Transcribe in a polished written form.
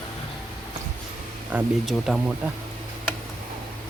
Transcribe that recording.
આ બે જોટા મોટા.